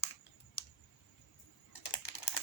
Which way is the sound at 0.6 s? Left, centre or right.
Left.